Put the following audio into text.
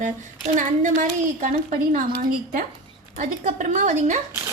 So நான் அந்த மாதிரி கணக்கு பண்ணி நான் வாங்கிக்கிட்டேன். அதுக்கப்புறமா பார்த்திங்கன்னா.